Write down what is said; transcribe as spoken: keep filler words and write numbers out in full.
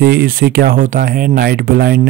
इससे क्या होता है, नाइट ब्लाइंडनेस।